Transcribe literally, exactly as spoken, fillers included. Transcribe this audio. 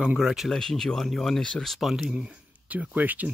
Congratulations, Johan. Johan is responding to a question.